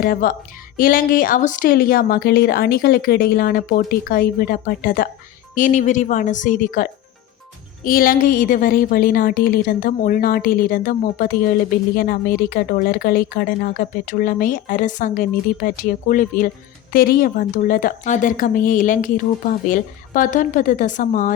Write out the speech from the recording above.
இலங்கை Australia மகளிர் அணிகளுக்கு இடையிலான போட்டி கைவிடப்பட்டது. இனி விரிவான செய்திகள். இலங்கை இதுவரை வெளிநாட்டில் இருந்தும் உள்நாட்டில் இருந்தும் 37 பில்லியன் அமெரிக்க டாலர்களை கடனாக பெற்றுள்ளமை அரசாங்க நிதி பற்றிய குழுவில் தெரிய வந்துள்ளது. அதற்கமைய இலங்கை ரூபாவில் 19.6.